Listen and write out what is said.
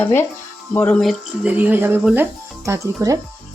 যাবে, বড় মেয়ের দেরি হয়ে যাবে বলে তাড়াতাড়ি করে।